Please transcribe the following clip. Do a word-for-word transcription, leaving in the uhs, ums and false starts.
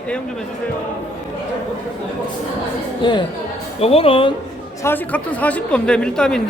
애용 좀 해주세요. 예, 요거는 사십, 같은 사십 도인데 밀담인데.